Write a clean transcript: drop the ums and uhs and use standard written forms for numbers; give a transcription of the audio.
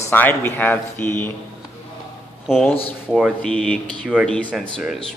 Side we have the holes for the QRD sensors.